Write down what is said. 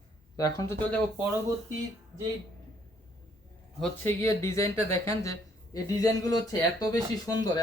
তো এখন তো চলে যাবো পরবর্তী যেই হচ্ছে গিয়ে ডিজাইনটা দেখেন যে এই ডিজাইনগুলো হচ্ছে এত বেশি সুন্দর।